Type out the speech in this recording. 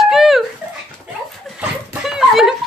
Aşkım.